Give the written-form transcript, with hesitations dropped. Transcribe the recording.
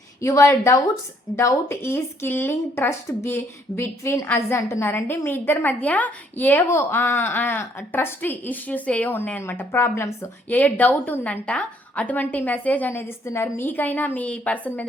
Your doubt is killing trust between us అంటున్నారండి. మీ ఇద్దరి మధ్య ఏవో ట్రస్ట్ ఇష్యూస్ ఏవో ఉన్నాయన్నమాట, ప్రాబ్లమ్స్ ఏయో డౌట్ ఉందంట. అటువంటి మెసేజ్ అనేది ఇస్తున్నారు. మీకైనా మీ పర్సన్ మీద.